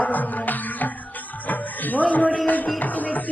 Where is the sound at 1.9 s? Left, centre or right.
Left.